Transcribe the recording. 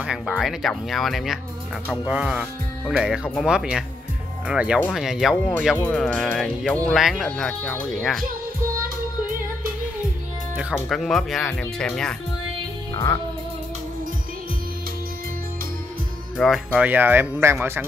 Hàng bãi nó chồng nhau anh em nha, là không có vấn đề, không có mớp gì nha, nó là dấu thôi nha, dấu láng lên thôi chứ không có gì nha, nó không cấn mớp nha anh em xem nha. Đó. Rồi bây giờ em cũng đang mở sẵn.